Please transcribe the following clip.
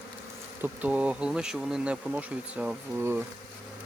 Тобто головне, що вони не поношуються в.